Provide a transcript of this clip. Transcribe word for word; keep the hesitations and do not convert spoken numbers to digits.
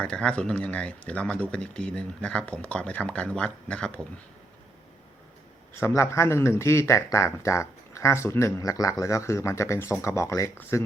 จาก ห้าศูนย์หนึ่ง ยังไง เดี๋ยวเรามาดูกันอีกทีนึงนะครับผมก่อนไปทำการวัดนะครับผม สำหรับ ห้าหนึ่งหนึ่ง ที่แตกต่างจาก ห้าศูนย์หนึ่ง หลักๆ เลยก็คือมันจะเป็นทรงกระบอกเล็ก ซึ่ง